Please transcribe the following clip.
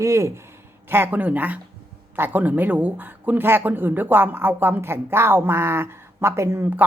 ที่แคร์คนอื่นนะ แต่คนอื่นไม่รู้ คุณแคร์คนอื่นด้วยความเอาความแข็งกร้าวมาเป็นเกราะ